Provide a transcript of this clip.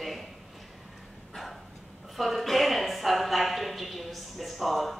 For the parents, I would like to introduce Ms. Paul.